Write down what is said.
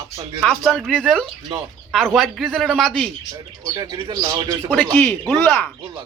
আফসান grizzle আর white grizzle এটা মাদি। ওটা গ্রিজেল না, ওটা হচ্ছে ওটা কি গুল্লা? গোল্লা।